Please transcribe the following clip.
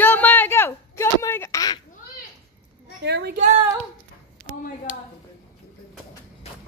Go, Maya, go! Go, Maya, go! Ah! Here we go! Oh my God.